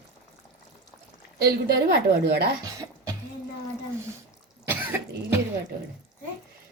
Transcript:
എൽക്കുട്ട ഒരു പാട്ട് പാടുവാടാ. ഏതെങ്കിലും ഒരു പാട്ട് പാട്.